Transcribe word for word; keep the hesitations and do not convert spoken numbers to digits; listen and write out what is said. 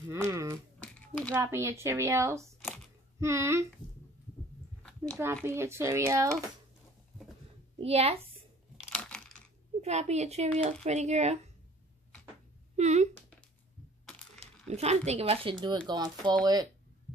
Hmm. You dropping your Cheerios? Hmm. You dropping your Cheerios? Yes. You dropping your Cheerios, pretty girl? Hmm. I'm trying to think if I should do it going forward.